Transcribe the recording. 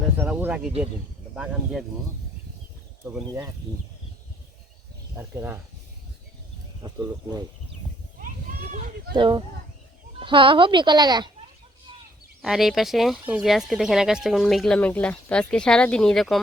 তারা ওরাকে দিয়ে দিন, বাগান দিয়ে দিন, তখন আর কি আর কেনা আর তো লোক নাই। তো হ্যাঁ হবরি কলাগা। আর এই পাশে এই যে আজকে দেখেন আকাশটা কেমন মেঘলা মেঘলা। তো আজকে সারাদিন এরকম।